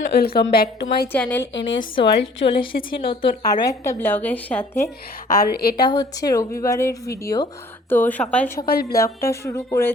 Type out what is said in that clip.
Welcome back to my channel NS World. চলে এসেছি নতুন আরও একটা ব্লগের সাথে। আর এটা হচ্ছে রবিবারের ভিডিও। তো সকাল সকাল ব্লগটা শুরু করে।